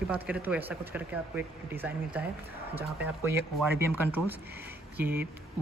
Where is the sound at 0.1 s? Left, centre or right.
Centre.